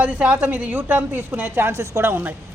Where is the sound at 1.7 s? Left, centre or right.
Right.